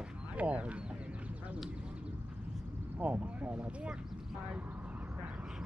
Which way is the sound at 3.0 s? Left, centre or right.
Right.